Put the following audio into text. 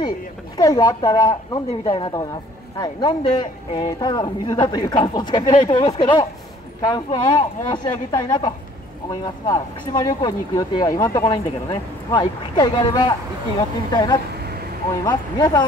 機会があったら飲んでみたいなと思います。はい、飲んで、ただの水だという感想しか出ないと思いますけど、感想を申し上げたいなと思います。まあ、福島旅行に行く予定は今のところないんだけどね。まあ、行く機会があれば行って寄ってみたいなと思います。皆さん。